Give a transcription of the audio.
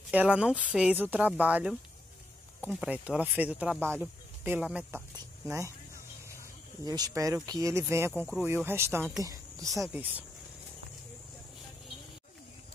Ela não fez o trabalho completo, ela fez o trabalho pela metade, né? E eu espero que ele venha concluir o restante do serviço.